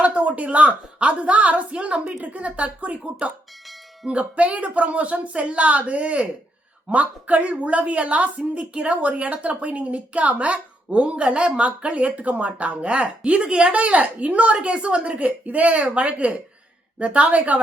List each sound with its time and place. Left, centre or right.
0.0 s speech: right